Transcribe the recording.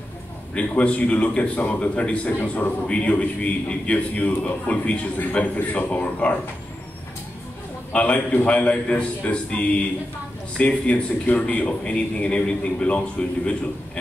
Request you to look at some of the 30-second sort of a video which it gives you full features and benefits of our car. I like to highlight this, the safety and security of anything and everything belongs to individual.